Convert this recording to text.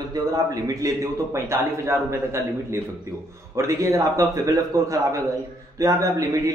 सकते हो। अगर आप लिमिट लेते हो तो 45,000 रुपए तक का लिमिट ले सकते हो। और देखिए अगर आपका सिबिल स्कोर खराब है गाइस तो यहाँ पे आप लिमिट ही